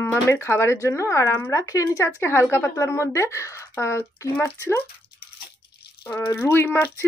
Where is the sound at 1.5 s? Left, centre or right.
Left.